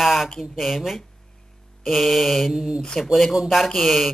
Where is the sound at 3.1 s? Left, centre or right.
Centre.